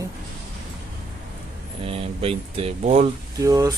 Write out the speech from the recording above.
20 voltios.